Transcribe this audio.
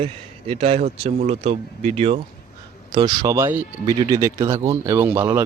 এটাই হচ্ছে মূলত ভিডিও। তো সবাই ভিডিওটি দেখতে থাকুন এবং ভালো।